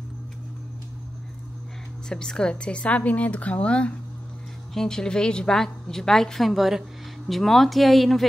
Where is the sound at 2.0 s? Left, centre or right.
Centre.